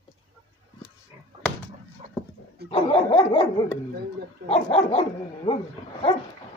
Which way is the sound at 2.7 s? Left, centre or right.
Left.